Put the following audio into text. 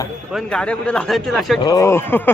पण गाड्या कुठे लावायची लक्षात. हो.